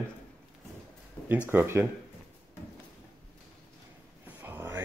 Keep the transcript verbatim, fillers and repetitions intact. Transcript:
Ins Körbchen. Fein.